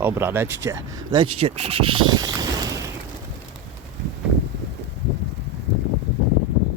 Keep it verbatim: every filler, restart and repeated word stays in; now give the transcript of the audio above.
Dobra, lećcie, lećcie.